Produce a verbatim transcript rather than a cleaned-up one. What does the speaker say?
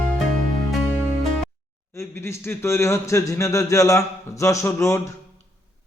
এই ব্রিজটি তৈরি হচ্ছে ঝিনাইদহ জেলা, যশোর রোড।